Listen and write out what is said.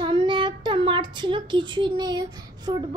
সামনে একটা মাঠ ছিল, কিছুই নেই, ফুটবল।